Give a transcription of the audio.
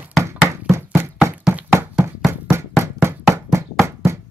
(no speech)